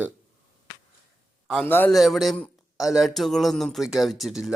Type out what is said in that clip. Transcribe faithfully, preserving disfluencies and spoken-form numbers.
എന്നാൽ എവിടെയും അലേർട്ടുകളൊന്നും പ്രഖ്യാപിച്ചിട്ടില്ല.